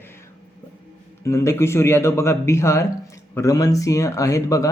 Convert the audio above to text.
नंदकिशोर यादव बघा बिहार, रमन सिंह आहेत बघा.